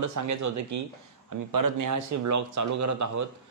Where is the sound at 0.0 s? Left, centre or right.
Right.